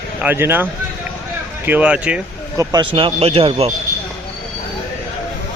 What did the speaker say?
આજના કેવા છે કપાસના બજાર ભાવ.